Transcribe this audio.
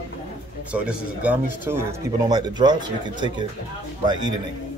So this is gummies too. If people don't like the drops, you can take it by eating it.